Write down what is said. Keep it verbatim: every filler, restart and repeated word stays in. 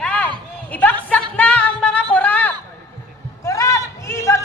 Yan. Ibagsak na ang mga korap. Korap, ibagsak.